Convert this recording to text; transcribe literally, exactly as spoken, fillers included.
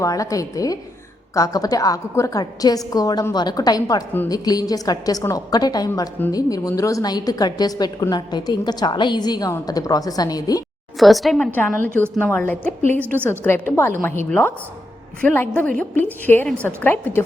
వాళ్ళకైతే. కాకపోతే ఆకుకూర కట్ చేసుకోవడం వరకు టైం పడుతుంది. క్లీన్ చేసి కట్ చేసుకోవడం ఒక్కటే టైం పడుతుంది. మీరు ముందు రోజు నైట్ కట్ చేసి పెట్టుకున్నట్టయితే ఇంకా చాలా ఈజీగా ఉంటుంది ప్రాసెస్ అనేది. ఫస్ట్ టైం మన ఛానల్ని చూస్తున్న వాళ్ళైతే please do subscribe to Balu Mahi Vlogs. If you like the video, please share and subscribe with your.